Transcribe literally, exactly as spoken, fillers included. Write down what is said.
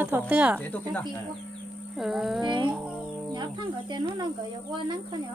Thọ tưa. Ừ. Nhỏ thằng gọi tiền nó nó gọi qua nắng.